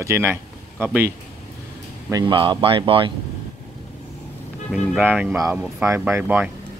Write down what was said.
Ở trên này copy, mình mở PowerPoint, mình ra mình mở một file PowerPoint.